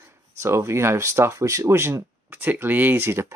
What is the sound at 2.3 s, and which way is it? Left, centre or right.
Speech, right.